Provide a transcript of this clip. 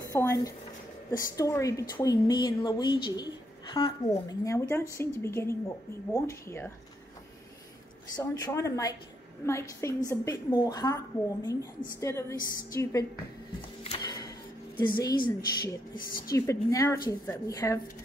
Find the story between me and Luigi heartwarming. Now, we don't seem to be getting what we want here. So I'm trying to make things a bit more heartwarming instead of this stupid disease and shit, this stupid narrative that we have.